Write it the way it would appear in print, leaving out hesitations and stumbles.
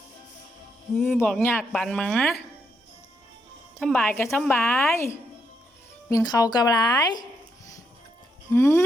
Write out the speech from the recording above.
บอกยากปานหมา สำบายก็สำบาย กินข้าวก็หลาย